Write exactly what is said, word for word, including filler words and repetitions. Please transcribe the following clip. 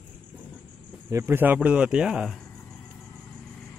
எப்படி சாப்பிடுது பார்த்தியா?